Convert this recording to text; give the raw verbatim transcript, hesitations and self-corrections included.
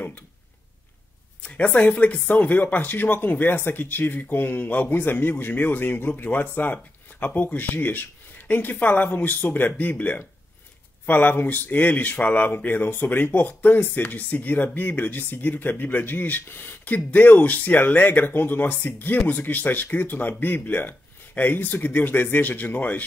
Essa reflexão veio a partir de uma conversa que tive com alguns amigos meus em um grupo de WhatsApp há poucos dias, em que falávamos sobre a Bíblia. Falávamos, eles falavam, perdão, sobre a importância de seguir a Bíblia, de seguir o que a Bíblia diz, que Deus se alegra quando nós seguimos o que está escrito na Bíblia. É isso que Deus deseja de nós.